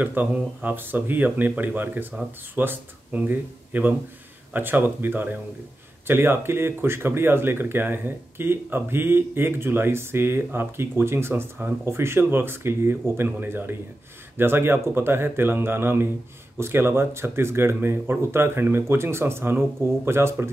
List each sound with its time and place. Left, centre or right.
0.0 s speech: right